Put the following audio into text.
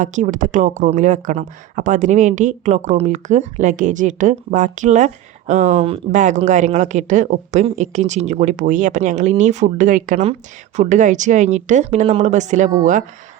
ബാക്കി ഇവിടുത്തെ ക്ലോക്ക് റൂമിൽ വെക്കണം. അപ്പോൾ അതിന് വേണ്ടി ക്ലോക്ക് റൂമിലേക്ക് ലഗേജ് ഇട്ട് ബാക്കിയുള്ള ബാഗും കാര്യങ്ങളൊക്കെ ഇട്ട് ഉപ്പയും ഇക്കയും ചിഞ്ചും കൂടി പോയി. അപ്പം ഞങ്ങളിനി ഫുഡ് കഴിക്കണം. ഫുഡ് കഴിച്ച് കഴിഞ്ഞിട്ട് പിന്നെ നമ്മൾ ബസ്സിലാണ് പോവുക.